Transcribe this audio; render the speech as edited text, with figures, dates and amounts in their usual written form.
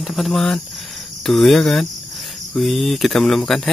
Teman-teman, tuh ya kan. Wih, kita menemukan.